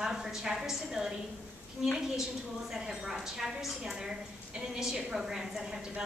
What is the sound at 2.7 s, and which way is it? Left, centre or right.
A woman's voice, centre.